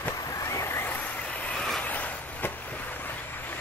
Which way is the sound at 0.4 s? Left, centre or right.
Left.